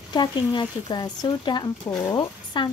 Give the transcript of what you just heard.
Dagingnya juga sudah empuk.